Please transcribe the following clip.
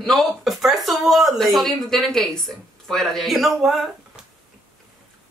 No. First of all, like, Esos dientes tienen que irse. Fuera de ahí. You know what?